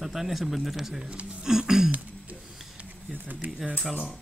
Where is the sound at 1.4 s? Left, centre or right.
Centre.